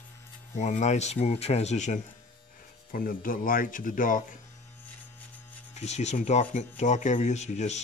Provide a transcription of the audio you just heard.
One nice smooth transition from the light to the dark. If you see some dark areas, you just